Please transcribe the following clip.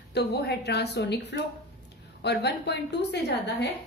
तो वो है ट्रांसोनिक फ्लो, और 1.2 से ज्यादा है